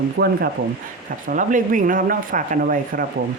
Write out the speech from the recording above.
มควรครับผมครับสำหรับเลขวิ่งนะครับเนาะฝากกันเอาไว้ครับผม